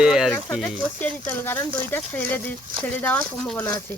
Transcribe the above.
আর কি। কষিয়ে নিতে হবে, কারণ দইটা ছেড়ে দেওয়ার সম্ভাবনা আছে।